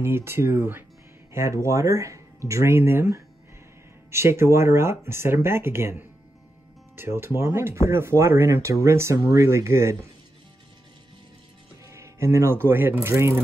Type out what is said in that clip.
Need to add water, drain them, shake the water out, and set them back again till tomorrow morning. I like to put enough water in them to rinse them really good. And then I'll go ahead and drain them.